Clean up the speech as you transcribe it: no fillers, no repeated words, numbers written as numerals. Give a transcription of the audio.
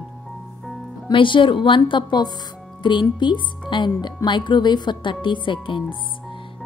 Measure 1 cup of green peas and microwave for 30 seconds.